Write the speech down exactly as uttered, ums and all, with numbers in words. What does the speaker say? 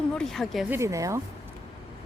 무리하게 흐리네요.